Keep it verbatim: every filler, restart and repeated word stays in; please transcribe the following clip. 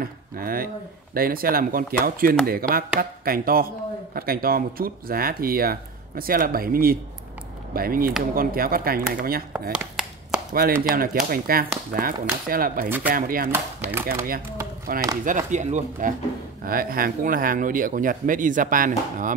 Đấy. Đây nó sẽ là một con kéo chuyên để các bác cắt cành to, cắt cành to một chút, giá thì nó sẽ là bảy mươi nghìn, bảy mươi nghìn cho một con kéo cắt cành này các bác nhá. Đấy. Các bác lên cho em là kéo cành cao, giá của nó sẽ là bảy mươi k một em nhé, bảy mươi k một em. Con này thì rất là tiện luôn. Đấy. Đấy, hàng cũng là hàng nội địa của Nhật, made in Japan này. Đó.